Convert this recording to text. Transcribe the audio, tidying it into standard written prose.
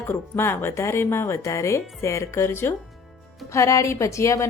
ગ્રુપમાં વધારેમાં વધારે શેર કરજો. ફરાળી ભજીયા.